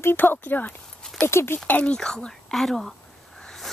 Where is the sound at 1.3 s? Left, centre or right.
Left.